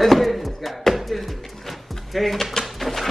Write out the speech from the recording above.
Let's get into this, guys. Let's get into this. Okay?